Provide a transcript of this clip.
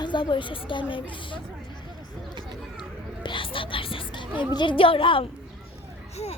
Biraz daha böyle ses gelmeyebilir. Biraz daha böyle ses gelmeyebilir diyorum.